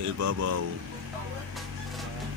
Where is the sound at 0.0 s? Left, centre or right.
Right.